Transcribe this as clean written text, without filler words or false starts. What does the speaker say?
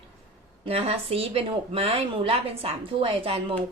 นะคะสีเป็นหกไม้มูล่าเป็นสามถ้วยอาจารย์มอง